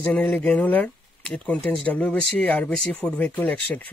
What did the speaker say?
Generally granular. It contains WBC, RBC, food vacuole, etc.